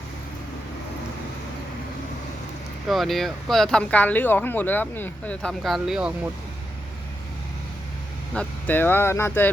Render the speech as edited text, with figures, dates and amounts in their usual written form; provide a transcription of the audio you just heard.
ก็นี่ก็จะทำการรื้อออกทั้งหมดเลยครับนี่ก็จะทำการรื้อออกหมด แต่ว่าน่าจะ